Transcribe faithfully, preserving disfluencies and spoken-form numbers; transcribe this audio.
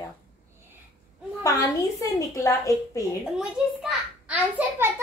पानी से निकला एक पेड़। मुझे इसका आंसर पता।